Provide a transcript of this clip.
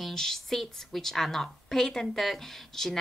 Seeds, which are not patented,